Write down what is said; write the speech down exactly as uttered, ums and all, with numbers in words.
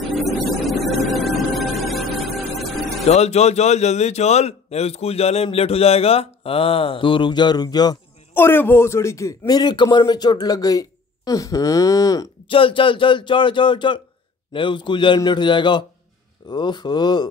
चल चल चल जल्दी चल, नहीं स्कूल जाने में लेट हो जाएगा। हाँ तू रुक जा रुक जा। अरे भोसड़ी के, मेरे कमर में चोट लग गई। चल चल चल चल चल चल, नहीं स्कूल जाने में लेट हो जाएगा। ओहो।